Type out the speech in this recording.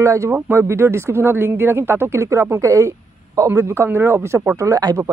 আহি যাব। মই ভিডিঅ' ডিছক্ৰিপশ্যনত লিংক দি ৰাখিম, তাতো ক্লিক কৰি আপোনালোকে এই অমৃত বৃক্ষ আন্দোলনৰ অফিচৰ পৰ্টেললৈ আহিব পাৰিব।